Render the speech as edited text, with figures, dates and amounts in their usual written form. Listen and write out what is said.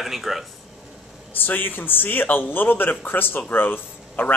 Any growth. So you can see a little bit of crystal growth around.